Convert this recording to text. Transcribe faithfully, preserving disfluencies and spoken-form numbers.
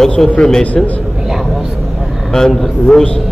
Also Freemasons, and Rose.